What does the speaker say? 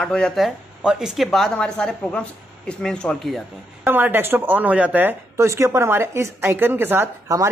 हो जाता है और इसके बाद हमारे सारे प्रोग्राम्स इसमें इंस्टॉल किए जाते हैं। हमारा डेस्कटॉप ऑन हो जाता है तो इसके ऊपर हमारे इस आइकन के साथ हमारी।